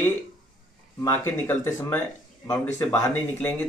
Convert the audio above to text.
माँ के निकलते समय बाउंड्री से बाहर नहीं निकलेंगे।